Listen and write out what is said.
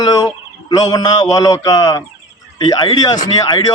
లో ఉన్న వాళ్ళ యొక్క ఈ ఐడియాస్ని.